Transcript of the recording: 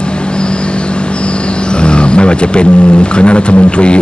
ไม่ว่าจะเป็นคณะรัฐมนตรี